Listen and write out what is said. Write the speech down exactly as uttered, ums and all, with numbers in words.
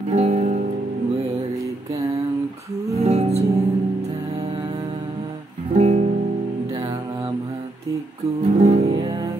Berikan ku cinta dalam hatiku yang.